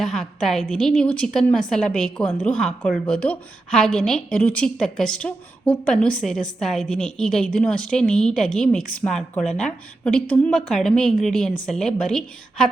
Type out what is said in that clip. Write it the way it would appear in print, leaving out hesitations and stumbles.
ಹಾಕ್ತಾ ಇದ್ದೀನಿ. ನೀವು ಚಿಕನ್ ಮಸಾಲ ಬೇಕು ಅಂದರೂ ಹಾಕ್ಕೊಳ್ಬೋದು. ಹಾಗೆಯೇ ರುಚಿಗೆ ತಕ್ಕಷ್ಟು ಉಪ್ಪನ್ನು ಸೇರಿಸ್ತಾ ಇದ್ದೀನಿ. ಈಗ ಇದನ್ನು ಅಷ್ಟೇ ನೀಟಾಗಿ ಮಿಕ್ಸ್ ಮಾಡ್ಕೊಳ್ಳೋಣ. ನೋಡಿ, ತುಂಬ ಕಡಿಮೆ ಇಂಗ್ರೀಡಿಯೆಂಟ್ಸಲ್ಲೇ ಬರೀ